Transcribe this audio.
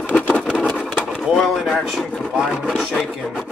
The boiling action combined with the shaking